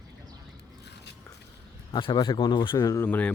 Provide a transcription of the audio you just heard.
আশেপাশে কোনো মানে।